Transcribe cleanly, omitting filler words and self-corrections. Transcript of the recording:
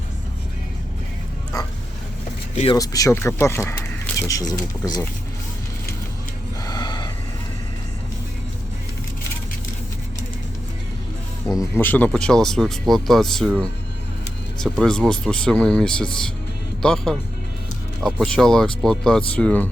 Є розпечатка Таха. Зараз ще забув показати. Вон, машина почала свою експлуатацію. Це производство 7 місяць Таха, а почала експлуатацію.